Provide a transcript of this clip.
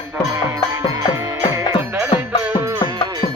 நனைந்து.